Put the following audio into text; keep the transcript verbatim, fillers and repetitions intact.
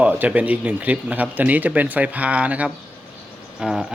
จะเป็นอีกหนึ่งคลิปนะครับตอนนี้จะเป็นไฟพานะครับ อ่า